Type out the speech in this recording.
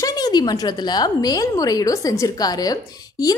நீதிமன்றத்துல மேல்முறையீடும் செஞ்சிருக்காரு.